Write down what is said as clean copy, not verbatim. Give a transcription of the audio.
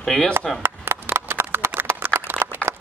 Приветствуем.